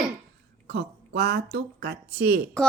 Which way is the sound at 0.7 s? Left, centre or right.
Right.